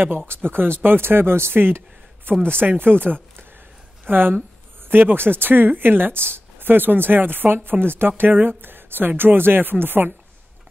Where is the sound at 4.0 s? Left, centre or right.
Right.